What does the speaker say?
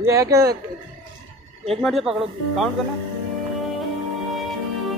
ये है कि एक मिनट ये पकड़ो, काउंट करना।